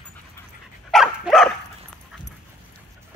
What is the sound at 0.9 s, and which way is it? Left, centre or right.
Dog, centre.